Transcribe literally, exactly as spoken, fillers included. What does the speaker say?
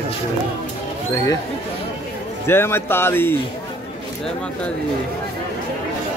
देखिए, जय माता दी, जय माता दी।